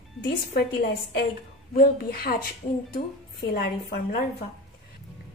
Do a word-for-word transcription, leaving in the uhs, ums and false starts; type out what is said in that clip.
This fertilized egg will be hatched into filariform larva.